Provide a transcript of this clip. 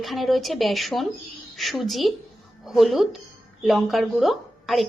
এখানে রয়েছে বেসন, সুজি, হলুদ, লঙ্কার গুঁড়ো আর।